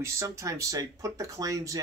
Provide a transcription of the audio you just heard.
We sometimes say put the claims in.